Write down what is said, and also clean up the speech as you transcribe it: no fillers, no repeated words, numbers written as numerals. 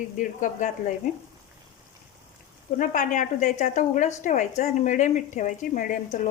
1.5 cup घातलं आहे मी. पूर्ण पाणी आटू द्यायचं. आता उघडंच ठेवायचं आणि मिडियम हीट ठेवायची, मिडियम तर लो.